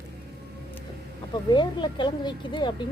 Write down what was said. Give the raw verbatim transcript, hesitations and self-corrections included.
அப்போ வேரில் கிழங்கு வைக்குது அப்படின்னு.